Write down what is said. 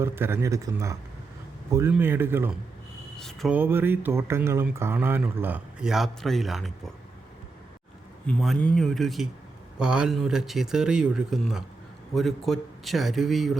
തിരഞ്ഞെടുക്കുന്ന പുൽമേടുകളും സ്ട്രോബെറി തോട്ടങ്ങളും കാണാനുള്ള യാത്രയിലാണിപ്പോൾ. മഞ്ഞുരുകി പാൽനുര ചിതറിയൊഴുകുന്ന ഒരു കൊച്ചരുവിയുടെ.